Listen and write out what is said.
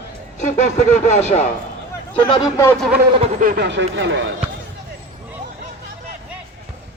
শিবগঞ্জ থেকে উঠে আসা, সে নাজিবনগর জীবন এলাকা থেকে উঠে আসা এই খেলোয়াড়।